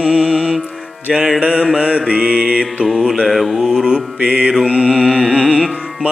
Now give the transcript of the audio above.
ஜடமதே தூல உருப்பெறும்.